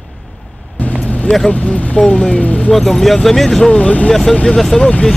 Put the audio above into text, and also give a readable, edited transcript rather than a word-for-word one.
Ехал полным ходом. Я заметил, что он без остановки.